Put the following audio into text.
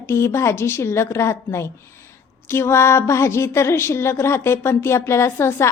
ती भाजी शिल्लक राहत नाही किंवा भाजी तर शिल्लक राहते पण ती आपल्याला सहसा.